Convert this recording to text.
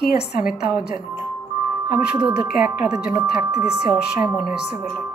কি আছে আমি তাও জানি না। আমি শুধু ওদেরকে এক রাতের জন্য থাকতে দিচ্ছি, অসহায় মনে হয়েছে বলে।